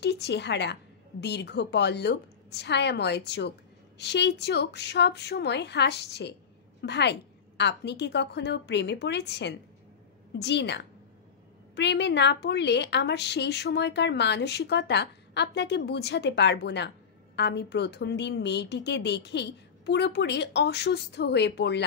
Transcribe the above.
চেহারা, দীর্ঘ পল্লব, ছায়াময় চোখ, সেই চোখ সব সময় হাসছে। ভাই, আপনি কি কখনো প্রেমে পড়েছেন? জি না। প্রেমে না পড়লে আমার সেই সময়কার মানসিকতা আপনাকে বুঝাতে পারবো না। আমি প্রথম দিন মেয়েটিকে দেখেই পুরোপুরি অসুস্থ হয়ে পড়লাম।